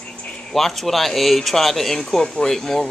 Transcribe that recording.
Watch what I ate. Try to incorporate more.